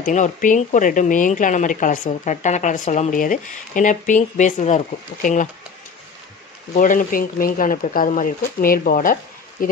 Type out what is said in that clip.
பார்த்தீங்கன்னா ஒரு பிங்க்கும் ரெட்டும் மிங்கிளான மாதிரி கலர்ஸ் வரும். கரெக்டான கலர் சொல்ல முடியாது, ஏன்னா பிங்க் பேஸில் தான் இருக்கும். ஓகேங்களா? கோல்டன் பிங்க் மிங்கிளான பிங்க் அது மாதிரி இருக்கும். மேல் பார்டர். இது.